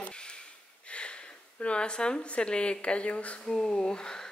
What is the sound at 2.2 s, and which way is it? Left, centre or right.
A woman's voice, left.